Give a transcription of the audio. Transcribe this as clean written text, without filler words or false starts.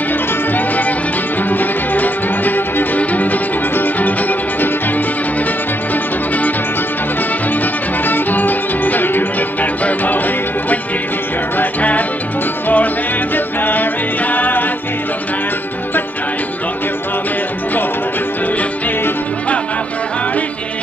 Do you remember, Molly, when you gave me your right hand? For him is Mary, I feel a man. But now you broke your promise, go into your feet. While Master Hardy.